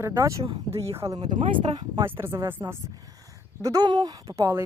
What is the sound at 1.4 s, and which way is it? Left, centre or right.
Speech, right.